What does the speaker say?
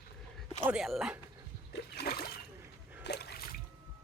ওরে আল্লাহ।